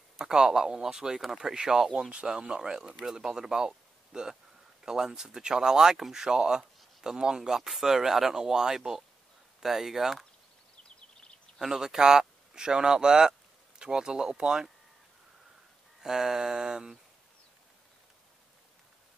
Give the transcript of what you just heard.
I caught that one last week on a pretty short one, so I'm not really, really bothered about the length of the chod. I like them shorter than longer. I prefer it. I don't know why, but there you go. Another carp shown out there towards a little point.